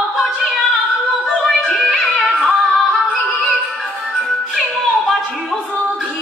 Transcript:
国家富贵钱塘里，听我把旧事提